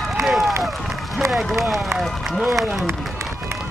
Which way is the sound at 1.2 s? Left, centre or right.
Centre.